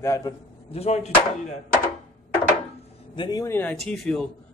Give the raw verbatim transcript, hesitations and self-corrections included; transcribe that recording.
That, but just wanted to tell you that that even in I T field.